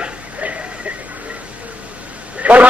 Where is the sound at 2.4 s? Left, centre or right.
Right.